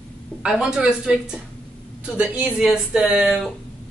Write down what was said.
I want to restrict to the easiest.